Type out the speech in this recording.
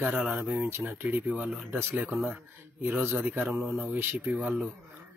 అధికారాలు అనుభవించిన టీడీపీ వాళ్ళు అడ్రస్ లేకున్నా ఈరోజు అధికారంలో ఉన్న వైసీపీ వాళ్ళు.